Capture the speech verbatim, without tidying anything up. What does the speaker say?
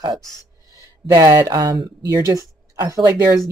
Cups, that um, you're just, I feel like there's,